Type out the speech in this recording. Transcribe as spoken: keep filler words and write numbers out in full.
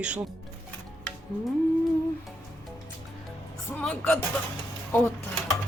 Вийшло. М. Смакота. Отак.